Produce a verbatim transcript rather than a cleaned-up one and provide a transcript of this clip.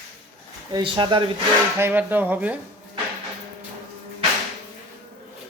এই সাদার ভিতরে এই ফাইবারটাও হবে।